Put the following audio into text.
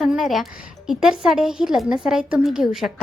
सांगणाऱ्या इतर साड्याही लग्नसराईत तुम्ही घेऊ शकता.